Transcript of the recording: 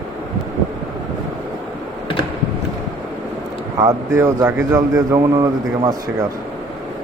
হাত দিয়ে ও ঝাঁকি জাল দিয়ে যমুনা নদী থেকে মাছ শিকার।